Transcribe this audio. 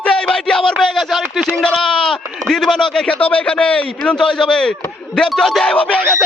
এই ভাইটি আবার পেয়ে গেছে আরেকটি সিঙ্গারা। দিয়ে দিবেন ওকে, খেতে হবে এখানেই, পিছন চলে যাবে। দেব চলে, দেব পেয়ে গেছে।